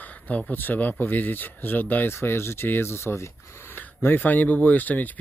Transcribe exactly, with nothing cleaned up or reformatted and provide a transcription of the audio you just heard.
To potrzeba powiedzieć, że oddaję swoje życie Jezusowi. No i fajnie by było jeszcze mieć.